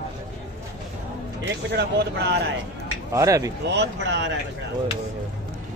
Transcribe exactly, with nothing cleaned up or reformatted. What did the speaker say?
एक बछड़ा बहुत बड़ा आ रहा है। आ रहा है अभी? बहुत बड़ा आ रहा है बछड़ा। ओए ओए ओए।